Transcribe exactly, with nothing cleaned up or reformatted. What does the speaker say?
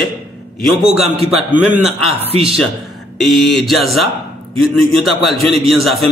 Yon programme qui pat même dans affiche et Jazza, yo ta pral joindre bien Zafem.